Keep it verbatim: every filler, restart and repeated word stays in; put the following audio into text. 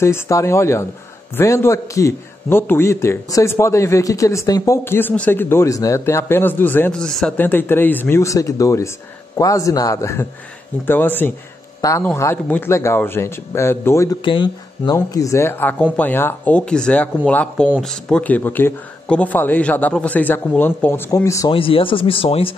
Estarem olhando. Vendo aqui no Twitter, vocês podem ver aqui que eles têm pouquíssimos seguidores, né? Tem apenas duzentos e setenta e três mil seguidores, quase nada. Então, assim, tá num hype muito legal, gente. É doido quem não quiser acompanhar ou quiser acumular pontos. Por quê? Porque, como eu falei, já dá pra vocês ir acumulando pontos com missões, e essas missões